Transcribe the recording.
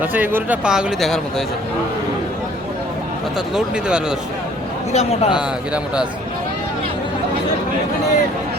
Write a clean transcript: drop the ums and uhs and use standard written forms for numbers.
আচ্ছা, এই গরুটা পাগুলি দেখার মতো হয়েছে, অর্থাৎ লোড নিতে পারবে দর্শক। গিরা মোটা। হ্যাঁ, গিরা মোটা আছে।